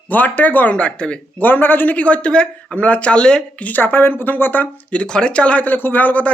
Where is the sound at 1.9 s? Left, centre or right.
Left.